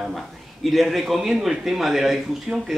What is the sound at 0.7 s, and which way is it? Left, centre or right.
A man's voice, centre.